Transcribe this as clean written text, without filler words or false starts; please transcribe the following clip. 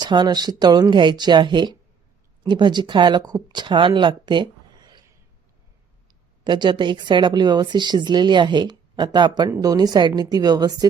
छान अशी तळून घ्यायची आहे. ही भजी खायला खूप छान लागते. त्याची आता एक साईड आपली व्यवस्थित शिजलेली आहे. आता आपण दोन्ही साईडनी ती व्यवस्थित.